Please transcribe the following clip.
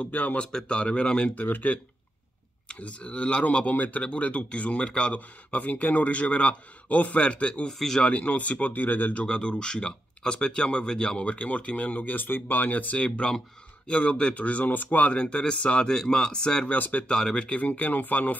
Dobbiamo aspettare veramente, perché la Roma può mettere pure tutti sul mercato, ma finché non riceverà offerte ufficiali non si può dire che il giocatore uscirà. Aspettiamo e vediamo, perché molti mi hanno chiesto Ibañez, Abraham. Io vi ho detto, ci sono squadre interessate, ma serve aspettare, perché finché non fanno